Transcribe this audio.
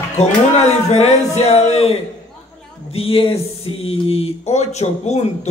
Con una diferencia de 18 puntos.